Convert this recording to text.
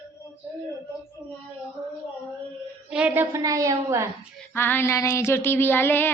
એ દફનાયા હુઆ. હા, ના ના, જો ટીવી આલે.